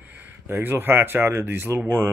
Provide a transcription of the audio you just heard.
The eggs will hatch out into these little worms.